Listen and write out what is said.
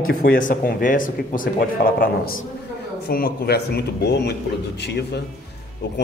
Que foi essa conversa? O que você pode falar para nós? Foi uma conversa muito boa, muito produtiva. O